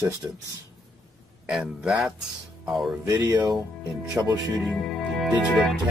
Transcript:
Assistance. And that's our video in troubleshooting the digital.